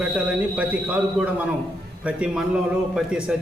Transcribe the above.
పెట్టాలని ప్రతి కారు కూడా మనం ప్రతి మండలంలో ప్రతి.